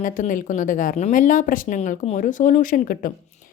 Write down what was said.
നിൽക്കുന്നത് കാരണം എല്ലാ പ്രശ്നങ്ങൾക്കും ഒരു സൊല്യൂഷൻ കിട്ടും.